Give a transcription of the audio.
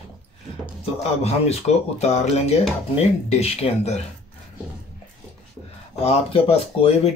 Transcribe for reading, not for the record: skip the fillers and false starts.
तो अब हम इसको उतार लेंगे अपनी डिश के अंदर। आपके पास कोई भी।